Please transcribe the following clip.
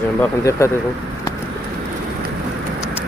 Bakın dikkat edin.